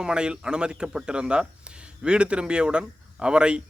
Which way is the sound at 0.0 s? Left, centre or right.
Centre.